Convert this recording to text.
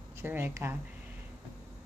ใช่ไหมคะ